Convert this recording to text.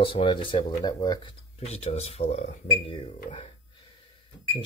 Also want to disable the network, which is done as follow. Menu.